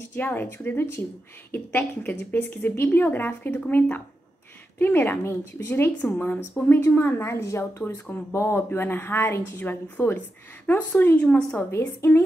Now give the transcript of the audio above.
Dialético-dedutivo e técnica de pesquisa bibliográfica e documental. Primeiramente, os direitos humanos, por meio de uma análise de autores como Bobbio, Hannah Arendt e Joaquim Flores, não surgem de uma só vez e nem